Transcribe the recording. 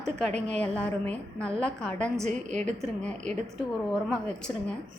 கடைங்க எல்லாருமே நல்லா கடைஞ்சி எடுத்துருங்க. எடுத்துகிட்டு ஒரு ஓரமாக வச்சுருங்க.